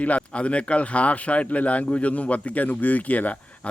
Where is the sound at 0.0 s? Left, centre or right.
Left.